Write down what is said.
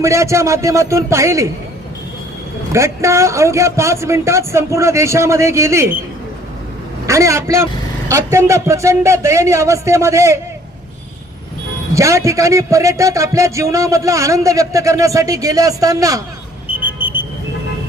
मीडियाच्या माध्यमातून पाहिली. घटना अवघ्या 5 मिनिटात संपूर्ण देशामध्ये गेली आणि आपल्या अत्यंत प्रचंड दयनीय अवस्थेमध्ये ज्या ठिकाणी पर्यटक आपल्या जीवनामधला आनंद व्यक्त करण्यासाठी गेले असताना.